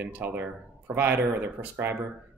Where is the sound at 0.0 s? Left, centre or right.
Right.